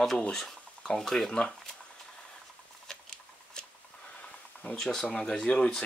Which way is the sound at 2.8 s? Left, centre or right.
Centre.